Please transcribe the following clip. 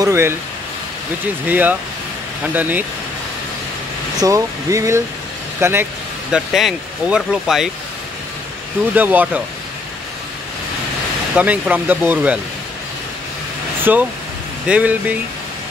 Borewell which is here underneath. So we will connect the tank overflow pipe to the water coming from the borewell. So they will be